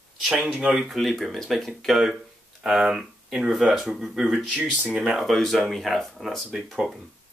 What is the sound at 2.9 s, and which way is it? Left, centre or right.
Speech, centre.